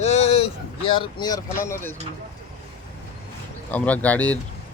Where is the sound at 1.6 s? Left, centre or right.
Centre.